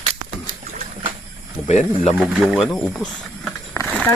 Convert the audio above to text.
Ano ba yan? Lamog yung ano, ubos.